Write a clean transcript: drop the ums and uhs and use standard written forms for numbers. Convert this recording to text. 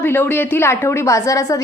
भिलवडी येथील आठवडी बाजाराचा.